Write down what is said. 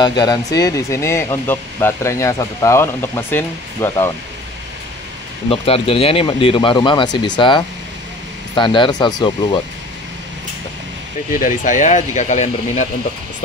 Garansi di sini untuk baterainya 1 tahun, untuk mesin 2 tahun. Untuk chargernya ini di rumah-rumah masih bisa standar 120 watt. Review dari saya, jika kalian berminat untuk